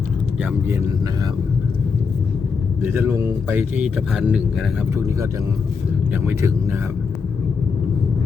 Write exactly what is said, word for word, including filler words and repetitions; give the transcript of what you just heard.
ยามเย็นนะครับ เดี๋ยวจะลงไปที่สะพานหนึ่งกันนะครับ ช่วงนี้ก็ยัง ยังไม่ถึงนะครับ